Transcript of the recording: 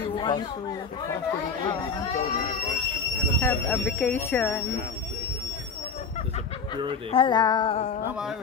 You want to have a vacation. Hello.